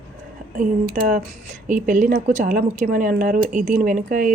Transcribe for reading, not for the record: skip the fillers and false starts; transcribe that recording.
ఇంత ఈ పెళ్ళి నాకు చాలా ముఖ్యమని అన్నారు. దీని వెనుక.